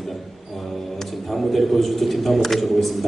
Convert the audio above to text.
지금 다음 무대를 보여줄 두 팀도 한번 모셔보겠습니다.